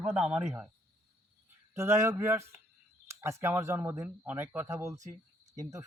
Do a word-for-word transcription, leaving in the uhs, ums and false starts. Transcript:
বিপদ আমারই হয়। তো যাই হোক ভিউয়ার্স, আজকে আমার জন্মদিন, অনেক কথা বলছি কিন্তু।